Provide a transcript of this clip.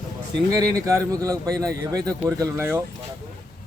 సింగరేణి కార్మికుల పైన ఏవైతే కోరికలు ఉన్నాయో.